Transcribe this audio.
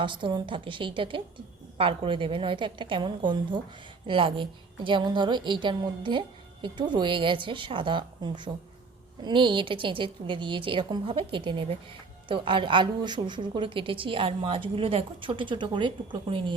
আস্তরণ থাকে সেইটাকে পার করে দেবে, নয়তো একটা কেমন গন্ধ লাগে। যেমন ধরো এইটার মধ্যে একটু রয়ে গেছে সাদা অংশ নেই, এটা চেঁচে তুলে দিয়েছে, এরকমভাবে কেটে নেবে। তো আর আলুও সরু সরু করে কেটেছি। আর মাছগুলো দেখো ছোটো ছোটো করে টুকরো করে নিয়ে।